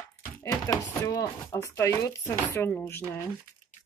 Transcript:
Это все остается, все нужное.